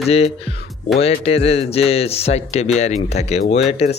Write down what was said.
যে ওয়েটের যে সাইডটে বিয়ারিং থাকে, ওয়েটের।